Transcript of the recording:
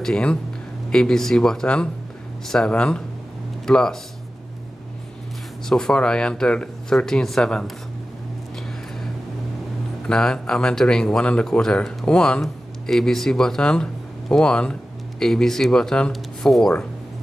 13, ABC button, 7, plus. So far I entered 13 seventh. Now I'm entering 1 1/4. 1, ABC button, 1, ABC button, 4.